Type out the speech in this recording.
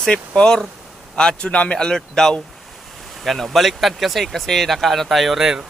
Safe for tsunami alert daw. Gano. Baliktad kasi naka ano tayo, rear.